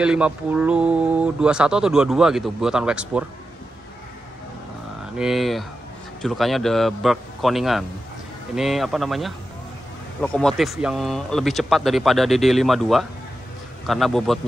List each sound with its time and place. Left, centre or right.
0.0 s speech: centre
5.1 s speech: centre